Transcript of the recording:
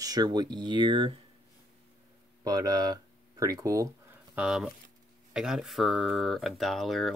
Sure what year, but pretty cool. I got it for $1.